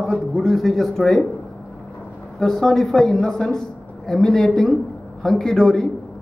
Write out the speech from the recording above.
With good usages today. Personify innocence, emanating, hunky-dory.